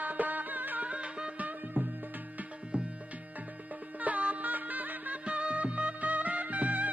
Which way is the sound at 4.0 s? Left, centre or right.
Right.